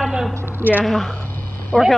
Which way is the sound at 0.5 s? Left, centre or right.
Right.